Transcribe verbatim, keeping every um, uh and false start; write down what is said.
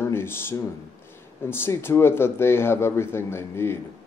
Journey soon, and see to it that they have everything they need.